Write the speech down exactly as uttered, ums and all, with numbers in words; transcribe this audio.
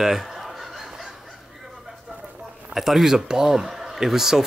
I thought he was a bum. It was so